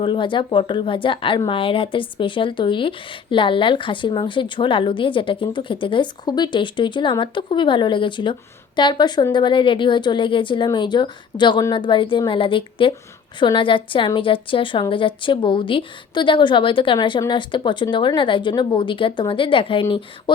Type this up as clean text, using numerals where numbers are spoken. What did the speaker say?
ভাজা, পটল ভাজা আর মায়ের হাতের স্পেশাল তৈরি লাল লাল খাসির মাংসের ঝোল আলু দিয়ে, যেটা কিন্তু খেতে গাইস খুবই টেস্ট হয়েছিল, আমার তো খুবই ভালো লেগেছিলো। তারপর সন্ধ্যেবেলায় রেডি হয়ে চলে গিয়েছিলাম এই যে জগন্নাথ বাড়িতে মেলা দেখতে। সোনা যাচ্ছে, আমি যাচ্ছি আর সঙ্গে যাচ্ছে বৌদি। তো দেখো সবাই তো ক্যামেরার সামনে আসতে পছন্দ করে না, তাই জন্য বৌদিকে আর তোমাদের দেখায়নি।